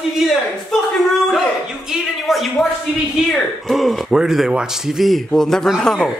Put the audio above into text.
TV there. You fucking ruined it. You eat and you watch TV here. Where do they watch TV? We'll never know.